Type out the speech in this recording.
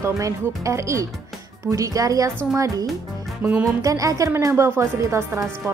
Menhub RI, Budi Karya Sumadi, mengumumkan akan menambah fasilitas transportasi.